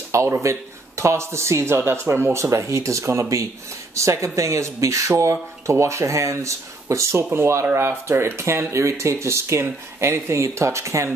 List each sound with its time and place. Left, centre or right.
0.1 s speech: right
2.5 s speech: right